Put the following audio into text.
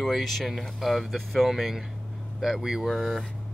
Of the filming that we were